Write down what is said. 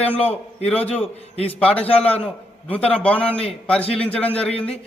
ఈరోజు ఈ పాఠశాలను నూతన భవనాన్ని పరిశీలించడం జరిగింది.